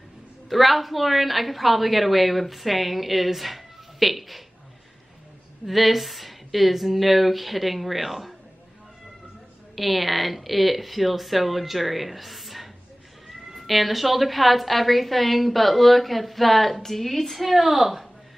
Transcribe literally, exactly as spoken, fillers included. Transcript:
The Ralph Lauren, I could probably get away with saying is fake. This is no kidding real. And it feels so luxurious. And the shoulder pads, everything, but look at that detail.